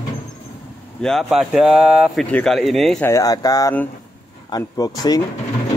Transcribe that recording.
Ya, pada video kali ini saya akan unboxing.